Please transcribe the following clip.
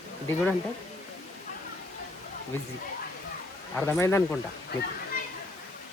దిగుడు అంటే విజ్జి. అర్థమైంది అనుకుంటా మీకు.